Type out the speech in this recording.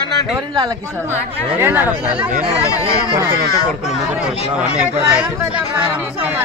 ఎవరి వాళ్ళకి సార్? కొడుకులు ఉంటే కొడుకులు, ముగ్గురు కొడుకులు, అవన్నీ ఎంక్వైరీ.